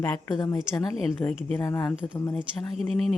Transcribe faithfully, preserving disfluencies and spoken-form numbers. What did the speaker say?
Back to the my channel. ಎಲ್ಲರೂ ಹೇಗಿದ್ದೀರಾ? ನಾನಂತೂ ತುಂಬಾ ಚೆನ್ನಾಗಿದ್ದೀನಿ.